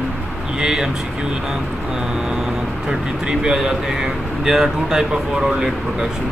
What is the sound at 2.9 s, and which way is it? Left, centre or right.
Speech, centre.